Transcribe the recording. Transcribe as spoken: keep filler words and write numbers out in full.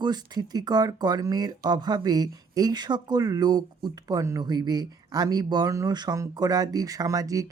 স্থিতিকর কর্মের অভাবে এই সকল লোক উৎপন্ন হইবে। আমি বর্ণ সংকরাদি সামাজিক।